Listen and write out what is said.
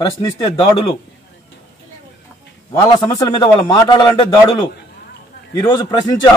ప్రశ్నిస్తే దాడులు, వాళ్ళ సమస్యల మీద వాళ్ళు మాట్లాడాలంటే దాడులు. ఈరోజు ప్రశ్నించే